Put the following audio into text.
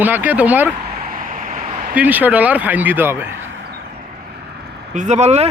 ওনাকে তোমার $300 ফাইন দিতে হবে, বুঝতে পারলে?